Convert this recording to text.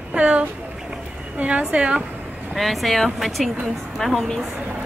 Hello. 안녕하세요. 안녕하세요. My chingus, my homies.